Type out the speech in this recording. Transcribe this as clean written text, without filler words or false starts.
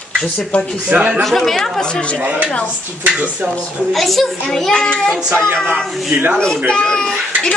Je sais pas qui c'est. Je le mets là parce que j'ai trop là. Allez, souffle. Ça y va, là, on est.